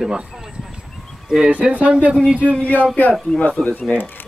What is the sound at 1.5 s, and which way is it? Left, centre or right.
Speech, right.